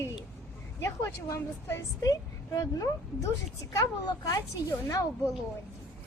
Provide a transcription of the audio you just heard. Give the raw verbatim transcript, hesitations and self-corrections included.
Привіт! Я хочу вам розповісти про одну дуже цікаву локацію на Оболоні.